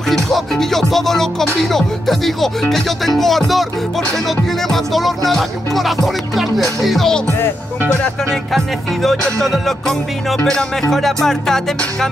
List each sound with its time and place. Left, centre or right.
0.1 s music: centre
4.6 s music: centre
7.2 s speech: left
8.5 s music: centre